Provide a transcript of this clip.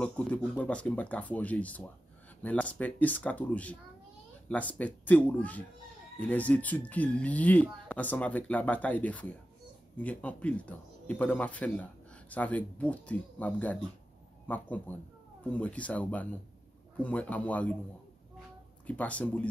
Lòt kote pou m pran l paske m pa t ka fòje istwa. Men l'aspect eschatologique, l'aspect théologique et les études ki lye ansanm avèk la bataille des frères. M gen anpil tan. E pandan m ap fè l la, se avèk bote m ap gade, m ap konprann, pou m wè kisa yo ba nou, pou m wè amwari nou an, ki pa senbolize.